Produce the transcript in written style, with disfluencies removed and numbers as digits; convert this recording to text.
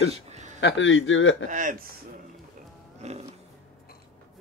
How did he do that? That's.